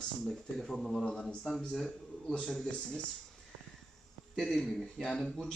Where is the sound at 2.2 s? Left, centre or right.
Left.